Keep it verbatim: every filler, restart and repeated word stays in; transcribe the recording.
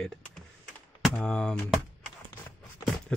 Um,